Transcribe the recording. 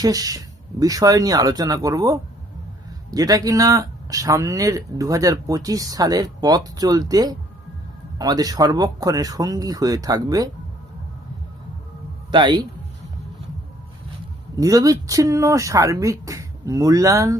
বিশেষ বিষয় নিয়ে আলোচনা করব, যেটা কিনা সামনের 2025 সালের পথ চলতে আমাদের সর্বক্ষণের সঙ্গী হয়ে থাকবে। তাই নিরবিচ্ছিন্ন সার্বিক মূল্যায়ন।